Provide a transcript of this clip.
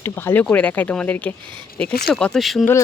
একটু ভালো করে দেখাই তোমাদেরকে। দেখেছো কত সুন্দর।